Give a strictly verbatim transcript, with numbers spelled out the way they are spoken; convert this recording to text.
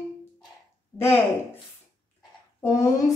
dez, onze.